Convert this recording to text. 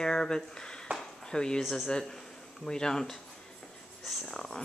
But who uses it? We don't. So.